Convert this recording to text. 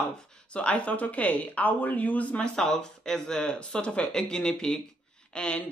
So I thought, okay, I will use myself as a sort of a guinea pig. And